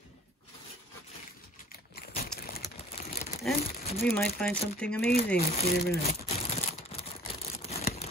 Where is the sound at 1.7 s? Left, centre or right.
Left.